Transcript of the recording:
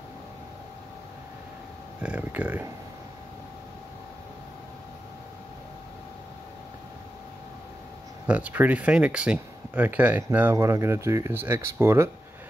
There we go. That's pretty phoenixy. Okay, now what I'm going to do is export it.